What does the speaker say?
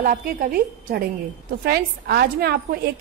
आपके कभी झड़ेंगे। तो फ्रेंड्स, आज मैं आपको एक